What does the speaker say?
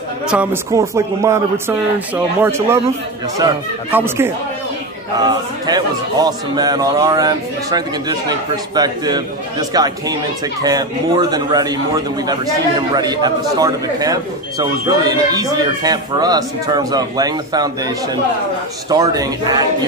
Thomas Cornflake Lamonda returns March 11th. Yes, sir. How was camp? Camp was awesome, man. On our end, from a strength and conditioning perspective, this guy came into camp more than ready, more than we've ever seen him ready at the start of a camp. So it was really an easier camp for us in terms of laying the foundation, starting at